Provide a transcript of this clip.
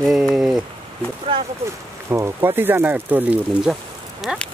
ए हो, कतिजना टोली हुनुहुन्छ?